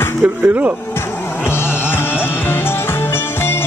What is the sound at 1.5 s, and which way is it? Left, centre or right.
Music, left.